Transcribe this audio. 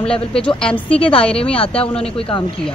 Level पे जो MC के दायरे में आता है, उन्होंने कोई काम किया।